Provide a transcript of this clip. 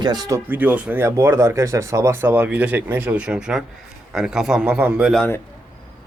Stok video olsun. Ya bu arada arkadaşlar, sabah sabah video çekmeye çalışıyorum şu an. Hani kafam mafam böyle hani.